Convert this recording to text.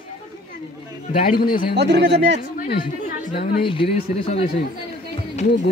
दाढी पनि यसै कति रुपियाँ छ म्याच? लाउने ड्रेस सब यसै। को।